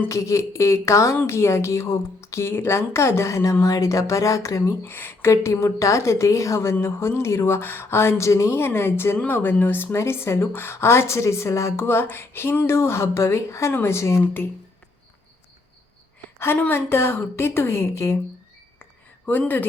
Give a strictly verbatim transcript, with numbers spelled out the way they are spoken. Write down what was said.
ಲಂಕೆಗೆ ಏಕಾಂಗಿಯಾಗಿ ಹೋಗಿ ಲಂಕಾದಹನ ಮಾಡಿದ ಪರಾಕ್ರಮಿ, ಗಟ್ಟಿಮುಟ್ಟಾದ ದೇಹವನ್ನು ಹೊಂದಿರುವ ಆಂಜನೇಯನ ಜನ್ಮವನ್ನು ಸ್ಮರಿಸಲು ಆಚರಿಸಲಾಗುವ ಹಿಂದೂ ಹಬ್ಬವೇ ಹನುಮ ಜಯಂತಿ. ಹನುಮಂತ ಹುಟ್ಟಿದ್ದು ಹೇಗೆ? ಒಂದು.